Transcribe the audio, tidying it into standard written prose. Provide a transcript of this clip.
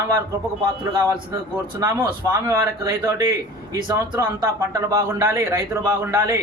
వారి కృపకు పాత్రలు కావాల్సిందిగా కోరుచున్నాము. స్వామివారి యొక్క దయతోటి ఈ సంవత్సరం అంతా పంటలు బాగుండాలి, రైతులు బాగుండాలి.